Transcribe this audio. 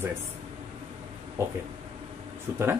ওকে, সুতরাং।